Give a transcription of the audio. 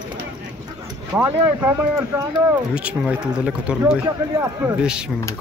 3000 айтылды эле, көтөрүлбөй 5000ге.